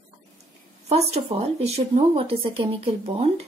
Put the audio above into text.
First of all, we should know what is a chemical bond.